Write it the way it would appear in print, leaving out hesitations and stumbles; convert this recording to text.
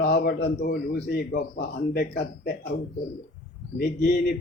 రావటంతో లూసీ గొప్ప అందకత్తె అవుతుంది. మిగ్గీని.